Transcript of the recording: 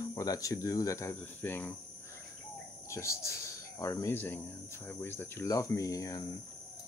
or that you do, that type of thing, just are amazing, and 5 ways that you love me, and